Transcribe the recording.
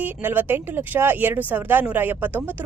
48,02,179.